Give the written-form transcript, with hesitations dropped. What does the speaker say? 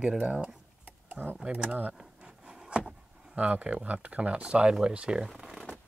Get it out. Oh, maybe not. Okay, we'll have to come out sideways here.